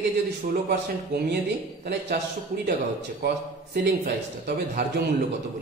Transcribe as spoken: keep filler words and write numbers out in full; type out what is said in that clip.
যদি ষোলো পার্সেন্ট কমিয়ে দিই তাহলে চারশো কুড়ি টাকা হচ্ছে কস্ট সেলিং প্রাইসটা। তবে ধার্য মূল্য কত বলে?